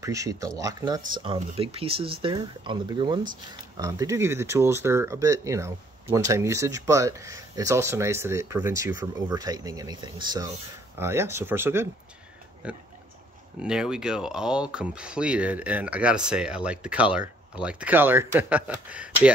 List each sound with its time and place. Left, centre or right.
0.0 s speech: centre